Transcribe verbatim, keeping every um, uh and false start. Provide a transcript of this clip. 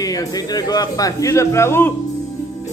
Você entregou a partida para o...